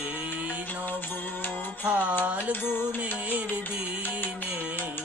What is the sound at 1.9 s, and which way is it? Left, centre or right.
Music, right.